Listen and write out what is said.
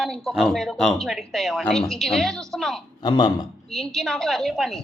ఇంకొకరు ఏదో కొంచెం అడిక్ట్ అయ్యామండి. ఇంక ఇవే చూస్తున్నాం. అమ్మ అమ్మ. ఈయనకి నాకు అదే పని.